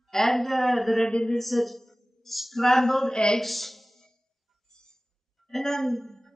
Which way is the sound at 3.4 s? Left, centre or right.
Centre.